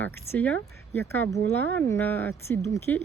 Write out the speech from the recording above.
Реакція, яка була на ці думки.